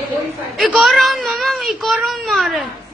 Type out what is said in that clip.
एक और राउंड मामा, एक और राउंड मारे।